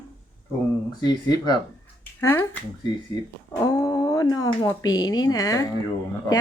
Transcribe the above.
ถุง 40 ครับ ฮะ ถุง 40 โอ้ หน่อหัวปี๋นี่นะ แปงอยู่ มันออก